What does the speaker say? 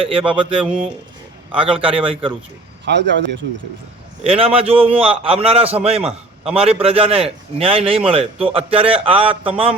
એ બાબતે હું આગળ કાર્યવાહી કરું છું. હાલ જ શું છે? એનામાં જો હું આવનારા સમયમાં અમારી પ્રજાને ન્યાય નહીં મળે તો અત્યારે આ તમામ.